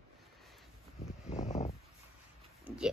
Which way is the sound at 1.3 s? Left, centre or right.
Centre.